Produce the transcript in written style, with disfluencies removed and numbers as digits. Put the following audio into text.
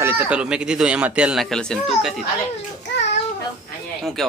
ખાલી તપેલું મેં કીધું, એમાં તેલ નાખેલું છે ને તું કહેતી હું કેવા.